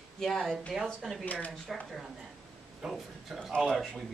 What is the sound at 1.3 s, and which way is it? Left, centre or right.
Speech, left.